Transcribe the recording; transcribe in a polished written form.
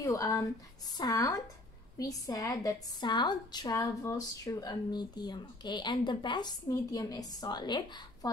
Sound, we said that sound travels through a medium, okay? And the best medium is solid,